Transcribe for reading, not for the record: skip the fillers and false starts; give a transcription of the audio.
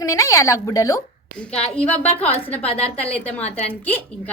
నేను యాలక్ బుడ్డలు. ఇంకా ఇవబ్బా కావాల్సిన పదార్థాలు అయితే మాత్రానికి. ఇంకా.